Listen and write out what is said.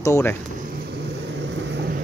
Tô này.